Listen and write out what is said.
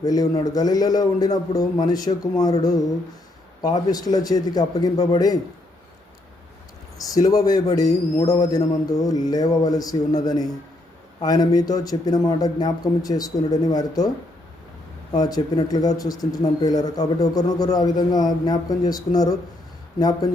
వెళ్ళి ఉన్నాడు. గలిలయలో ఉండినప్పుడు మనుష్య కుమారుడు పాపిష్టుల చేతికి అప్పగింపబడి సిలువ వేయబడి మూడవ దినమందు లేవవలసి ఉన్నదని ఆయన మీతో చెప్పిన మాట జ్ఞాపకం చేసుకునుడని వారితో చెప్పినట్లుగా చూస్తుంటున్నాం ప్రియులారా. కాబట్టి ఒకరినొకరు ఆ విధంగా జ్ఞాపకం చేసుకున్నారు. జ్ఞాపకం.